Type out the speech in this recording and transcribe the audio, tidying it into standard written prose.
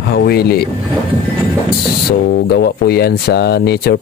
Hawili. So gawa po yan sa nature.